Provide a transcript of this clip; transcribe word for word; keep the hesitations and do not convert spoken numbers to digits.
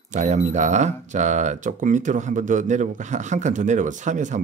다이아입니다. 자, 조금 밑으로 한 번 더 내려볼까? 한 칸 더 내려봐. 삼에서.